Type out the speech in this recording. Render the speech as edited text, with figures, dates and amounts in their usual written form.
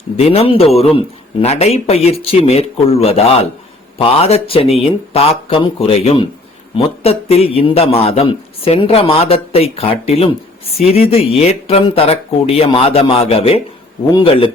தினம்தோறும் நடைபயிற்சி மேற்கொள்வதால் பாதச்சனியின் தாக்கம் குறையும். மொத்தத்தில் இந்த மாதம் சென்ற மாதத்தை காட்டிலும் சிறிது ஏற்றம் தரக்கூடிய மாதமாகவே உங்களுக்கு.